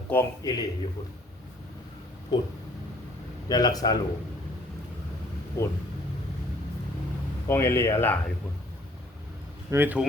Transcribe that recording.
กองเอเล่อยู่พุ่น พุ่น ยารักษาโรค พุ่น กองเอเล่อาหลาอยู่พุ่น มีถุง